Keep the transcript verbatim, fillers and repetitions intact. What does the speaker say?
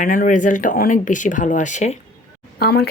Final রেজাল্টটা অনেক বেশি ভালো আসে। আমার।